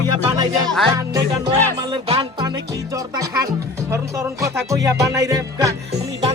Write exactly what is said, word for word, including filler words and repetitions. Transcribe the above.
বানাই র্যাপ গান, এটা নয়া মালের গান, পানে কি জর্দা খান, হরণ তরণ কথা কইয়া বানাই র্যাপ গান আমি।